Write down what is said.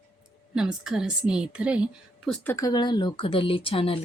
ನಮಸ್ಕಾರ ಸ್ನೇಹಿತರೆ, ಪುಸ್ತಕಗಳ ಲೋಕದಲ್ಲಿ ಚಾನಲ್.